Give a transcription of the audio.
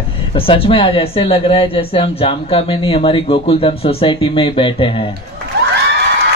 तो सच में आज ऐसे लग रहा है जैसे हम जामका में नहीं, हमारी गोकुलधाम सोसाइटी में ही बैठे हैं।